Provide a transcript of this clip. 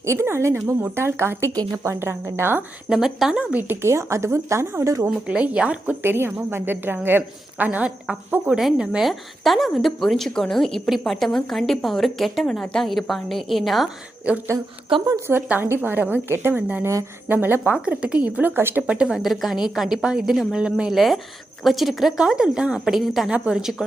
இதனால நம்ம முட்டாள் கார்த்திக் என்ன பண்ணுறாங்கன்னா, நம்ம தனா வீட்டுக்கே, அதுவும் தனாவோட ரூமுக்குள்ளே யாருக்கும் தெரியாமல் வந்துடுறாங்க. ஆனால் அப்போ கூட நம்ம தனா வந்து புரிஞ்சுக்கணும், இப்படிப்பட்டவன் கண்டிப்பாக ஒரு கெட்டவனாக தான் இருப்பான்னு. ஏன்னா ஒருத்தன் கம்பவுண்ட் சுவர் தாண்டி வரவன் கெட்டவன் தானே, நம்மளை பார்க்குறதுக்கு இவ்வளோ கஷ்டப்பட்டு வந்திருக்கானே, கண்டிப்பாக இது நம்மள மேலே வச்சிருக்கிற காதல் தான் அப்படின்னு தனா புரிஞ்சுக்கணும்.